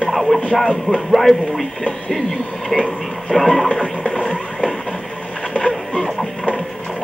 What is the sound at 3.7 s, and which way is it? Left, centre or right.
Music, left.